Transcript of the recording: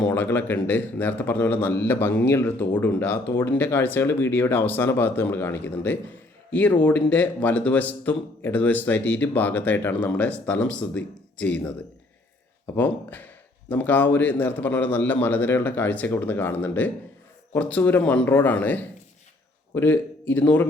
മുളകളൊക്കെ ഉണ്ട്. നേരത്തെ പറഞ്ഞ പോലെ നല്ല ഭംഗിയുള്ളൊരു തോടുണ്ട്. ആ തോടിന്റെ കാഴ്ചകൾ വീഡിയോയുടെ അവസാന ഭാഗത്ത് നമ്മൾ കാണിക്കുന്നുണ്ട്. ഈ റോഡിന്റെ വലതുവശത്തും ഇടതുവശത്തായിട്ട് ഇരു ഭാഗത്തായിട്ടാണ് നമ്മുടെ സ്ഥലം സ്ഥിതി ചെയ്യുന്നത്. അപ്പം നമുക്ക് ആ ഒരു നേരത്തെ പറഞ്ഞ പോലെ നല്ല മലനിരകളുടെ കാഴ്ചയൊക്കെ ഇവിടുന്ന് കാണുന്നുണ്ട്. കുറച്ച് ദൂരം മൺ റോഡാണ്. ഒരു 200.